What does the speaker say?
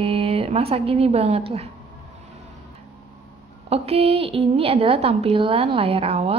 Masa kini banget lah. Oke, ini adalah tampilan layar awal.